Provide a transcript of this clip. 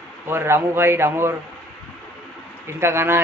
और रामू भाई डामोर, इनका गाना।